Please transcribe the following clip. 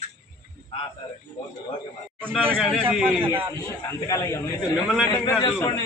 ఉండాలి కానీ అది మిమ్మల్ని అంటే కాదు.